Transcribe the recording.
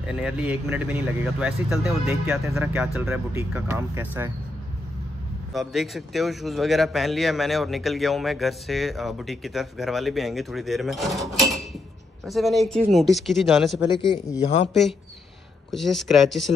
Nearly 1 minute भी नहीं लगेगा। तो ऐसे ही चलते हैं और देख के आते हैं ज़रा क्या चल रहा है, बुटीक का काम कैसा है। तो आप देख सकते हो शूज़ वगैरह पहन लिया मैंने और निकल गया हूँ मैं घर से बुटीक की तरफ। घर वाले भी आएंगे थोड़ी देर में। वैसे मैंने एक चीज़ नोटिस की थी जाने से पहले कि यहाँ पे कुछ ऐसे स्क्रैचेस।